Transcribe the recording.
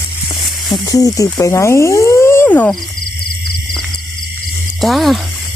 ที่ติดไปไหน เนาะ จ้า